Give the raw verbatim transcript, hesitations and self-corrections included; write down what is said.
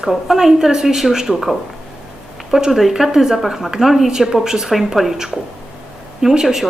Ona interesuje się sztuką. Poczuł delikatny zapach magnolii i ciepło przy swoim policzku. Nie musiał się.